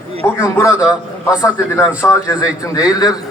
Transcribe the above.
Bugün burada hasat edilen sadece zeytin değildir.